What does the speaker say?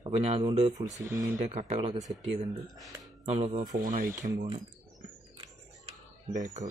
അപ്പോൾ ഞാൻ അതുകൊണ്ട് ഫുൾ സിമ്മിന്റെ കട്ടകളൊക്കെ സെറ്റ് ചെയ്തിട്ടുണ്ട്. നമ്മളിപ്പോൾ ഫോൺ അഴിക്കാൻ പോവാണ്. ബാക്ക്.